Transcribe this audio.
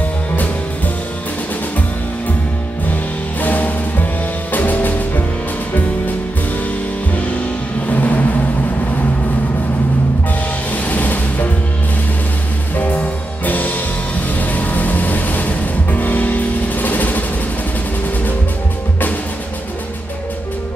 (no speech)